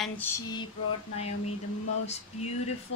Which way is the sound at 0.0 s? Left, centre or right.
Centre.